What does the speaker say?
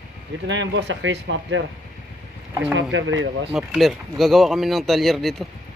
Dito lang yan, boss, sa Chris Muffler. Chris Muffler ba dito, boss? Muffler. Gagawa kami ng talyer dito.